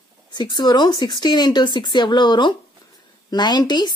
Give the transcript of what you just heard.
6 வரும். 16 இன்டூ 6 எவ்வளோ வரும்? 96.